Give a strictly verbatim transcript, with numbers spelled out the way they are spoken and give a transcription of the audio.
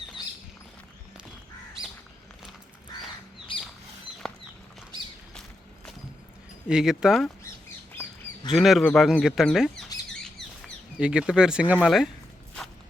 ఈ గిత్త జూనియర్ విభాగం గిత్త అండి. ఈ గిత్త పేరు సింగమలై.